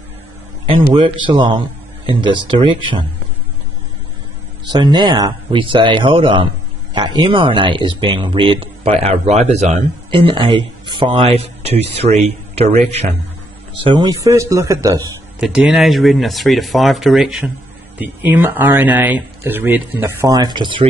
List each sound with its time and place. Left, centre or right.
0.7 s speech: right
4.6 s speech: centre
15.4 s speech: centre